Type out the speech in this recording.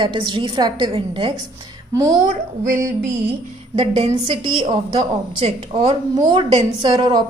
That is refractive index, more will be the density of the object, or more denser or